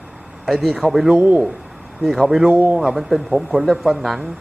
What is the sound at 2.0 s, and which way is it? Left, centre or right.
Speech, centre.